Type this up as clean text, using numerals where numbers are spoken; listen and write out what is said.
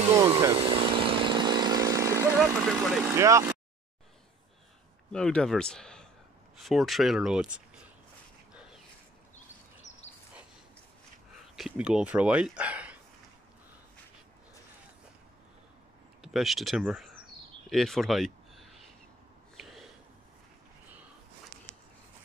Go on, Kev. Put her up a bit, Willie. Yeah. Now, Devers, 4 trailer loads. Keep me going for a while. The best of timber, 8 foot high.